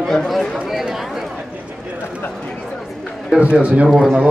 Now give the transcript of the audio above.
Al señor gobernador.